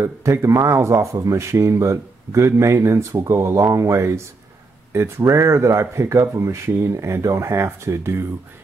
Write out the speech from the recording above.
Take the miles off of a machine, but good maintenance will go a long ways. It's rare that I pick up a machine and don't have to do